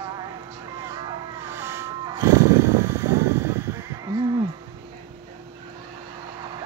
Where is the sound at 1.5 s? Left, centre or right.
Centre.